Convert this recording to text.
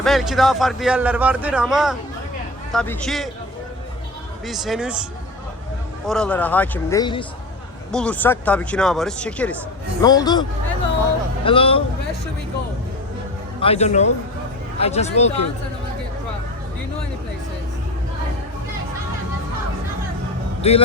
Belki daha farklı yerler vardır ama tabii ki biz henüz oralara hakim değiliz. Bulursak tabii ki ne yaparız? Çekeriz. Ne oldu? Hello. Hello. Where should we go? I don't know. I just walking. Dance and I want to get drunk. Do you know any places? Do you